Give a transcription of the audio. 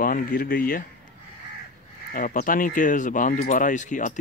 ज़बान गिर गई है, पता नहीं कि ज़बान दोबारा इसकी आती।